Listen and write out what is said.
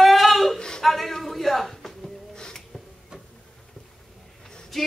Hallelujah.